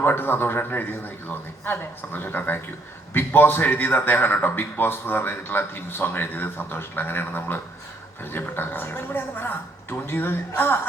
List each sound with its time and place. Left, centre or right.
0.0 s a man's voice: left